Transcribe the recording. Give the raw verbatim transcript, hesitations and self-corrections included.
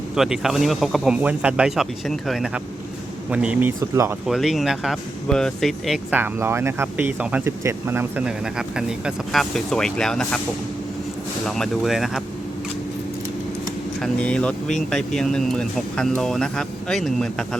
สวัสดีครับ วันนี้มาพบกับผมอ้วนแฟตไบค์ช็อปอีกเช่นเคยนะครับ วันนี้มีสุดหล่อ touring นะครับ Versys X สามร้อย นะครับ ปี สองพันสิบเจ็ด มานำเสนอนะครับ คันนี้ก็สภาพสวยๆอีกแล้วนะครับผม เดี๋ยวลองมาดูเลยนะครับ คันนี้รถวิ่งไปเพียง หมื่นหกพัน โลนะครับ เอ้ย หมื่นแปดพัน